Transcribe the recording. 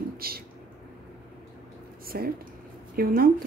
Certo? Eu não